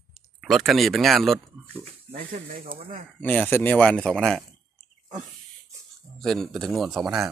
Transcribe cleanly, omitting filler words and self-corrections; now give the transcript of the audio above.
รถคันนี้เป็นงานรถ ไหนเส้นไหนของมันน่ะ เนี่ยเส้นนี้วานนี่2,500เส้นไปถึงนู่น2,500